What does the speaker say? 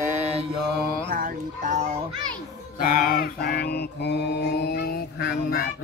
โย คาลิเตา สาวสังโฆ ธรรม